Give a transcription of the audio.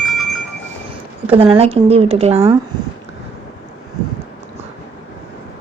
இப்போ இதை நல்லா கிண்டி விட்டுக்கலாம்.